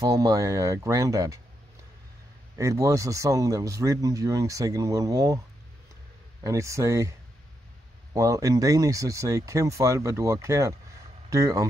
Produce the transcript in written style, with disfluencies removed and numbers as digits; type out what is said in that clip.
For my granddad. It was a song that was written during Second World War, and it say, well, in Danish it say, "Kæmp for alt, hvad du har kært, dø om."